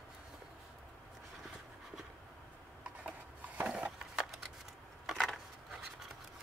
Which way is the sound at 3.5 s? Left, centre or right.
Centre.